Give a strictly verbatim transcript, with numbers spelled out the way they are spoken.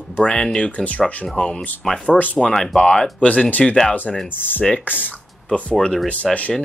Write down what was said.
Brand new construction homes. My first one I bought was in two thousand six, before the recession.